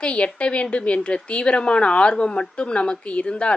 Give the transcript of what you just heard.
எட்ட வேண்டும் என்ற தீவிரமான ஆர்வம் மட்டும் நமக்கு இருந்தால்.